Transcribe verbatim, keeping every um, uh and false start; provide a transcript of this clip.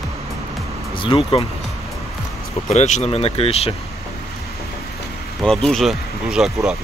З люком, з поперечинами на криші. Вона дуже-дуже акуратна.